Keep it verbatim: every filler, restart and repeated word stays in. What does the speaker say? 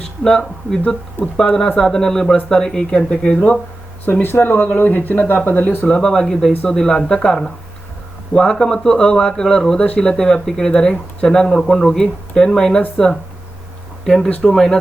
ಉಷ್ಣ ವಿದ್ಯುತ್ ಉತ್ಪಾದನಾ ಸಾಧನದಲ್ಲಿ ಬಳಸ್ತಾರೆ ಏಕೆ ಅಂತ ಕೇಳಿದ್ರು. ಸೊ ಮಿಶ್ರ ಲೋಹಗಳು ಹೆಚ್ಚಿನ ತಾಪದಲ್ಲಿ ಸುಲಭವಾಗಿ ದಹಿಸೋದಿಲ್ಲ ಅಂತ ಕಾರಣ. ವಾಹಕ ಮತ್ತು ಅವಾಹಕಗಳ ರೋಧಶೀಲತೆ ವ್ಯಾಪ್ತಿ ಕೇಳಿದ್ದಾರೆ. ಚೆನ್ನಾಗಿ ನೋಡ್ಕೊಂಡು ಹೋಗಿ. Ten minus ten raise to minus.